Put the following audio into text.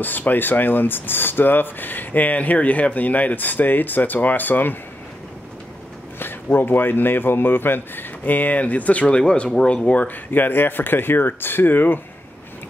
Spice Islands and stuff. And here you have the United States. That's awesome. Worldwide naval movement. And this really was a world war. You got Africa here too.